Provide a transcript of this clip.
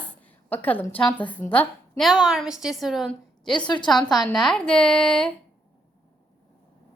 Bakalım çantasında ne varmış Cesur'un? Cesur, çantan nerede?